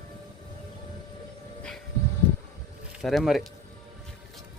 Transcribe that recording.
సరే మరి.